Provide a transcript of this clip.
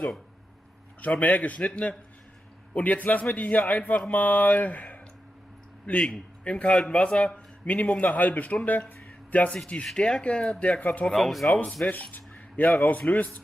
So, schaut mal her, geschnittene. Und jetzt lassen wir die hier einfach mal liegen. Im kalten Wasser, Minimum eine halbe Stunde, dass sich die Stärke der Kartoffeln rauswäscht, ja, rauslöst.